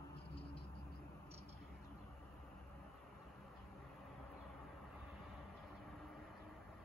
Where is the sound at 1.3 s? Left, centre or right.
Right.